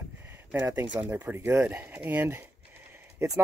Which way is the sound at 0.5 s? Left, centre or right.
Right.